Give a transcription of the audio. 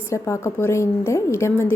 பார்க்க போகிற இந்த இடம் வந்து.